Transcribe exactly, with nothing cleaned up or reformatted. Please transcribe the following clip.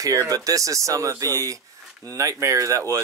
Here, but this is some of the nightmare that was.